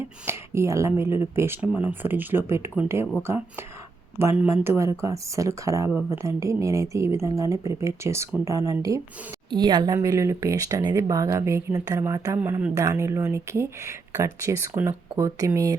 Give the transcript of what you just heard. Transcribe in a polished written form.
ఈ అల్లం వెల్లుల్లి పేస్ట్ని మనం ఫ్రిడ్జ్లో పెట్టుకుంటే ఒక 1 మంత్ వరకు అస్సలు ఖరాబ్ అవ్వదండి. నేనైతే ఈ విధంగానే ప్రిపేర్ చేసుకుంటానండి. ఈ అల్లం వెల్లుల్లి పేస్ట్ అనేది బాగా వేగిన తర్వాత మనం దానిలోనికి కట్ చేసుకున్న కొత్తిమీర.